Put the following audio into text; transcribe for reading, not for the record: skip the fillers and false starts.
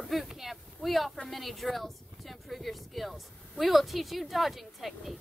Boot camp, we offer many drills to improve your skills. We will teach you dodging techniques.